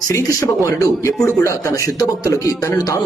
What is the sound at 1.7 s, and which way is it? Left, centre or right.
Speech, left.